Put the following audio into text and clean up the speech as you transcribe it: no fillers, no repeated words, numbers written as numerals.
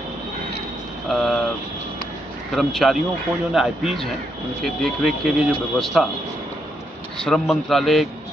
कर्मचारियों को जो आईपीज हैं उनके देखरेख के लिए जो व्यवस्था श्रम मंत्रालय।